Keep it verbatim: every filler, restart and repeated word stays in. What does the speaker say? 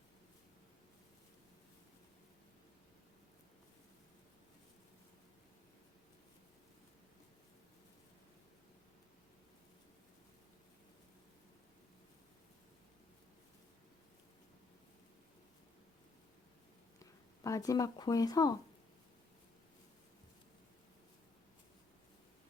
마지막 코에서.